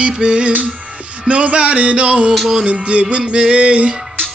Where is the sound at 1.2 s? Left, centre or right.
Right.